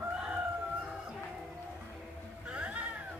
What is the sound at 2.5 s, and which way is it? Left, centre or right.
Music, centre.